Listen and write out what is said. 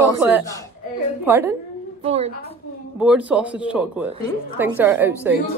Chocolate. Pardon? Bored. Bored sausage chocolate. Things are outside.